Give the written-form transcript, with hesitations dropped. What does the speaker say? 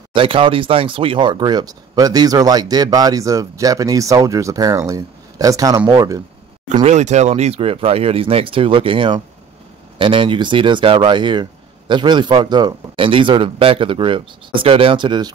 They call these things sweetheart grips, but these are like dead bodies of Japanese soldiers apparently. That's kind of morbid. You can really tell on these grips right here, these next two, look at him. And then you can see this guy right here. That's really fucked up. And these are the back of the grips. Let's go down to the